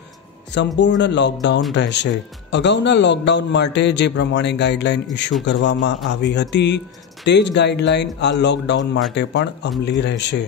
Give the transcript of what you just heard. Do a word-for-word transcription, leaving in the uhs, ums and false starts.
સંપૂર્ણ લોકડાઉન રહેશે. અગાઉના લોકડાઉન માટે જે પ્રમાણે ગાઈડલાઇન ઇસ્યુ કરવામાં આવી હતી તે જ ગાઈડલાઇન આ લોકડાઉન માટે પણ અમલી રહેશે.